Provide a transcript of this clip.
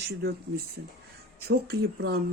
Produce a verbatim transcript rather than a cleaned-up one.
Dökmüşsün. Çok yıpranmış.